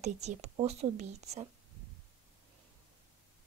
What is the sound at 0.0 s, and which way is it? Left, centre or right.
A woman's voice, right.